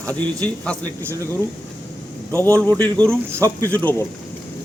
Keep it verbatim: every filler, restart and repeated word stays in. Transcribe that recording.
হাজির হয়েছি। ফার্স্ট ইলেকট্রিশিয়ানের গরু, ডবল বডির গরু, সব কিছু ডবল।